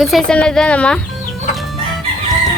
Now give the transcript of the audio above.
Good size na na ma.